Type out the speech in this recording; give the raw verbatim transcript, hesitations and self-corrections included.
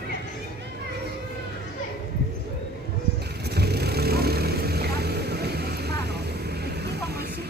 Iki wong.